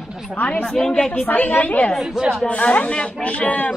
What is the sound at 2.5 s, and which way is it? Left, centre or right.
Speech, left.